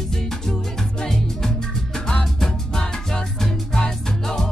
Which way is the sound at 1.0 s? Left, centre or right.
Centre.